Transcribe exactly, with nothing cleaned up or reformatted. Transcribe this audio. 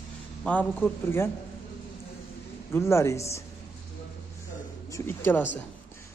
Mana bu ko'rib turgan gullaringiz. Shu ikkalasi.